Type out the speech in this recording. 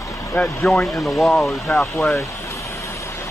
That joint in the wall is halfway.